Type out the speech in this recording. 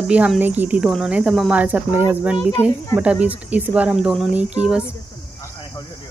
अभी हमने की थी दोनों ने, तब हमारे साथ मेरे हस्बैंड भी थे, बट अभी इस बार हम दोनों ने की बस।